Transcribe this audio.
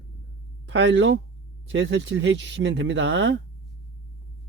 파일로 재설치를 해 주시면 됩니다.